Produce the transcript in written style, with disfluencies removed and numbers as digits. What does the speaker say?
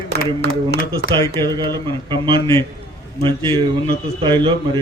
మరి మరి ఉన్నత స్థాయికి ఎదగాలి. మన ఖమ్మాన్ని మంచి ఉన్నత స్థాయిలో మరి.